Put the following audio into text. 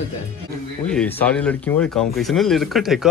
ये सारी लड़कियों वाले काम कैसे ले रखा ठेका।